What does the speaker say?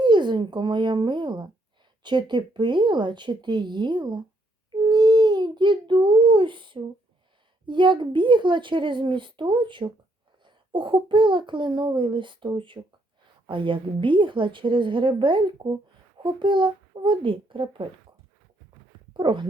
Лізонько моя мила, чи ти пила, чи ти їла? Ні, дідусю. Як бігла через місточок, ухопила кленовий листочок, а як бігла через гребельку, вхопила води крапельку. Прогнала.